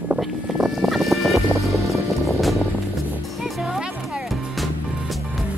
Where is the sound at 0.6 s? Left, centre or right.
Centre.